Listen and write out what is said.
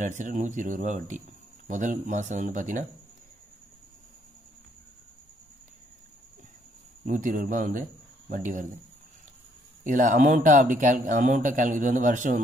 அடிச்சுட்டு 120 ரூபா வட்டி. முதல் மாதம் வந்து பார்த்திங்கன்னா 120 ரூபா வந்து வட்டி வருது. இதில் அமௌண்ட்டாக அப்படி அமௌண்ட்டாக இது வந்து வருஷம்.